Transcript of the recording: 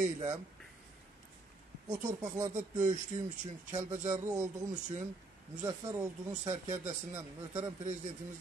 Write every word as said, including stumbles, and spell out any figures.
Deyiləm. O torpaqlarda döyüşdüyüm üçün, Kəlbəcərli olduğum üçün Müzəffər ordunun sərkərdəsindən, möhtərəm prezidentimizdən.